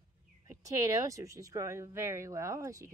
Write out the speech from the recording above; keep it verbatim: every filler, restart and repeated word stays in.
Potatoes, which is growing very well, as you can